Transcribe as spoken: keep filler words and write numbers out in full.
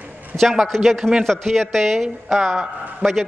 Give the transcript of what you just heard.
អញ្ចឹងបើយើងគ្មានសទ្ធាទេអឺបើយើង។